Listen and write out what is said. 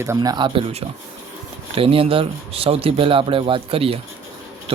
તમને આપેલું છે. તો એની અંદર સૌથી પહેલાં આપણે વાત કરીએ.